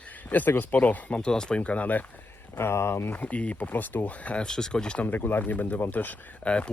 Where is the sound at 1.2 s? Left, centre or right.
Left.